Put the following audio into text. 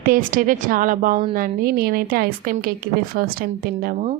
Taste అయితే చాలా బాగుందండి. నేనైతే ice cream cake ఇదే ఫస్ట్ టైం తిన్నాము.